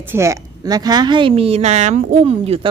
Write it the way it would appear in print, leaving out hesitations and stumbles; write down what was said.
แฉะนะคะ ให้มีน้ำอุ้มอยู่ต